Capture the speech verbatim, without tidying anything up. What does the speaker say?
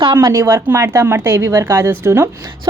Common, ನೀವು work ಮಾಡ್ತಾ ಮಾಡ್ತಾ ಹೆವಿ ವರ್ಕ್ ಆದಷ್ಟು. ಸೊ.